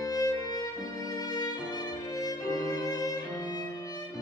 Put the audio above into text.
(no speech)